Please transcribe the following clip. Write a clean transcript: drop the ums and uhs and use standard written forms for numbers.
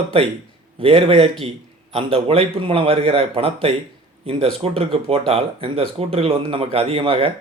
வேர்வையாக்கி அந்த உழைப்பின் மூலம் வருகிற பணத்தை இந்த ஸ்கூட்டருக்கு போட்டால் இந்த ஸ்கூட்டர்கள் வந்து நமக்கு அதிகமாக.